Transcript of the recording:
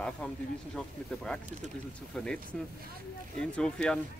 Haben, die Wissenschaft mit der Praxis ein bisschen zu vernetzen. Insofern.